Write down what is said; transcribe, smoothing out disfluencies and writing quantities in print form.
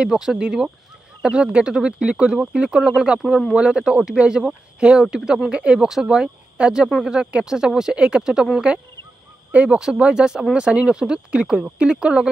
বক্সত দি দিব। তাৰপিছত গেট OTPত ক্লিক কৰি দিব। ক্লিক কৰাৰ লগে লগে আপোনালোকৰ মোবাইলত এটা OTP আহি যাব। সেই OTPটো আপোনালোকে এই বক্সত বহাই, ইয়াত যে আপোনালোকে এটা কেপচা চাব হৈছে, এই কেপচাটো আপোনালোকে এই বক্সত বহাই জাষ্ট আপোনালোকে চাইন ইন অপশ্যনটোত ক্লিক কৰিব। ক্লিক কৰাৰ লগে।